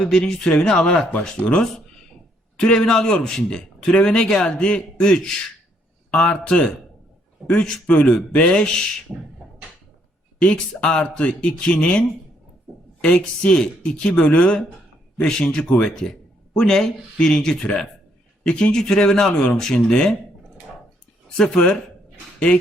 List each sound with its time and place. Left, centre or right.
0.0 s a man's voice: centre
10.4 s a man's voice: centre
21.2 s speech: centre